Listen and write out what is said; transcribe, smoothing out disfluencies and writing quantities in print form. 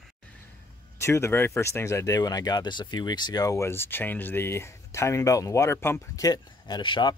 Two of the very first things I did when I got this a few weeks ago was change the timing belt and water pump kit at a shop.